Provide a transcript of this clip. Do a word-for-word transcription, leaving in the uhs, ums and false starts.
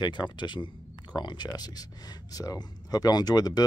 K Competition crawling chassis. So hope y'all enjoyed the build.